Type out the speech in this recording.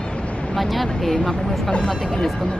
Baina emakume euskaldun batekin ezkondu.